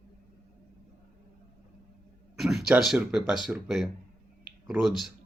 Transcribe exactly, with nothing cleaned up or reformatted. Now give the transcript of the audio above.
चारशे रुपये, पाचशे रुपये रोज.